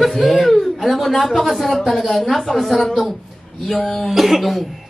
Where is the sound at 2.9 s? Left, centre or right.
Centre.